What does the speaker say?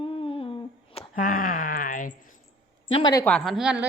หาย ยังบ่ได้กวาดฮอดเฮือนเล